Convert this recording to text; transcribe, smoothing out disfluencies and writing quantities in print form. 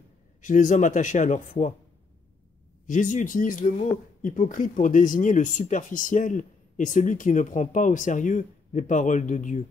chez les hommes attachés à leur foi. Jésus utilise le mot hypocrite pour désigner le superficiel et celui qui ne prend pas au sérieux les paroles de Dieu.